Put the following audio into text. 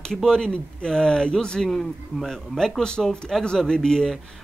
Keyboard using Microsoft Excel VBA.